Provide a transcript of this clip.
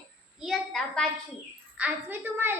इयत्ता पाचवी. आज मी तुम्हाला.